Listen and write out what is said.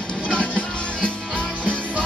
Удачі.